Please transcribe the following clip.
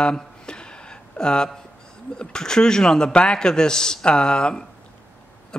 protrusion on the back of this.